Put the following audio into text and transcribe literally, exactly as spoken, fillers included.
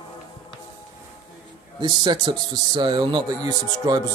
This setup's for sale, not that you subscribers